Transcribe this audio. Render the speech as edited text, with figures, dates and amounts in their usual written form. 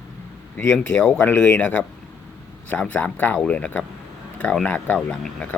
เรียงแถวกันเลยนะครับ339เลยนะครับก้าวหน้าก้าวหลังนะครับ